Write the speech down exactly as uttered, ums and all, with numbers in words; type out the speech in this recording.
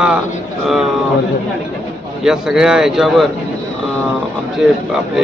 अ, या सगळ्या याच्यावर अ, आमचे आपले.